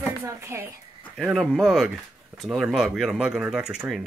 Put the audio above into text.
Okay. And a mug. That's another mug. We got a mug on our Doctor Strange.